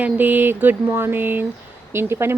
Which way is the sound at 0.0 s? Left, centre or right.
Right.